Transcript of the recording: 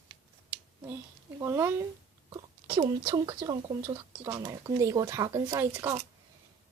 네, 이거는 그렇게 엄청 크지도 않고 엄청 작지도 않아요. 근데 이거 작은 사이즈가